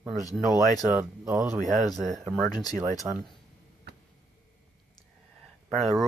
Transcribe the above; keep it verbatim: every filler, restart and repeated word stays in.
When there's no lights, uh, all we had is the emergency lights on. Apparently the